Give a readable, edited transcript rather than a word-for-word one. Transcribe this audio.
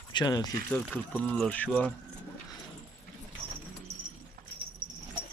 Uçan erkekler kırpılılar şu an.